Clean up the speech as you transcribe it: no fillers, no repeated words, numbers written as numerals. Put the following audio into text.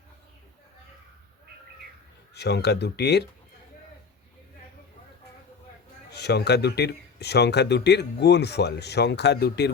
সংখ্যা দুটির গুণফল, সংখ্যা দুটির।